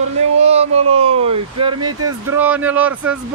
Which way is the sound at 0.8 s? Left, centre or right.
Right.